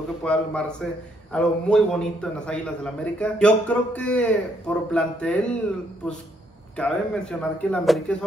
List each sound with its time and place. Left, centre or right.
0.2 s a man's voice: centre
6.8 s a man's voice: centre